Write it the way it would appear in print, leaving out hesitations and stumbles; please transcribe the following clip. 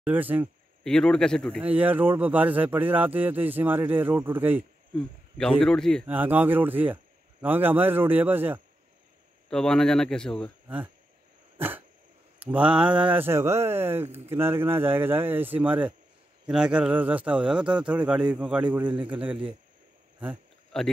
बलवीर सिंह। ये रोड कैसे टूटी? यह रोड पर बारिश है पड़ी रात है तो इसी मारे रोड टूट गई। गांव की रोड थी? हाँ, गांव की रोड थी, गांव की हमारी रोड है बस। तो अब आना जाना कैसे होगा? हाँ, वहाँ ऐसे होगा, किनारे किनारे जाएगा जाएगा, ऐसी मारे किनारे का रास्ता हो जाएगा तो थोड़ी गाड़ी गाड़ी गुड़ी निकलने के लिए। हैं।